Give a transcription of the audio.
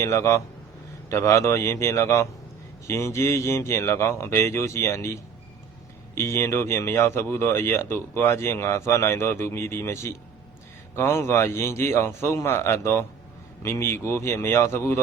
င့်၎င်း၊ တပါးသောယာဉ်ဖြင့်၎င်း၊ ယဉ်ကျေးခြင်းဖြင့်၎င်း အဘယ်အကျိုးရှိအံ့နည်း။ ဤယာဉ်တို့ဖြင့် မရောက်စဖူးသောအရပ်သို့ သွားခြင်းငှာ စွမ်းနိုင်သောသူ မည်သည်မရှိ။ ကောင်းစွာယဉ်ကျေးအောင် ဆုံးမအပ်သော မိမိကိုယ်ဖြင့် မရောက်စဖူးသော